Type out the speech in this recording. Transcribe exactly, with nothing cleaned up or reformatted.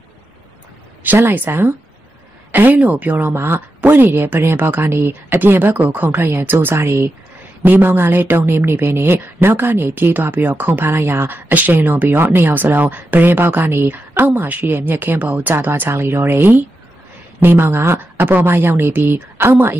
ရက်လိုက်စမ်း။ အဲလိုပြောတော့မှ ပွင့်နေတဲ့ပရင်ပေါက်ကနေ အပြင်ဘက်ကိုခုန်ထွက်ရန်ကြိုးစားတယ်။ နေမောင်ကလည်းတုံနေမနေပဲနဲ့ နောက်ကနေပြေးသွားပြီးတော့ခုန်ဖမ်းလိုက်ရာ အရှိန်လွန်ပြီးတော့ နှစ်ယောက်စလုံးပရင်ပေါက်ကနေ အောက်မှာရှိတဲ့မြက်ခင်းပေါ်ကိုကျသွားကြလေတော့တယ်။ နေမောင်ကအပေါ်မှာရောက်နေပြီး အောက်မှာ